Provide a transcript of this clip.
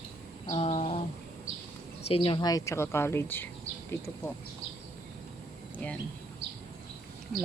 Senior high tsaka college. Dito po. Yan.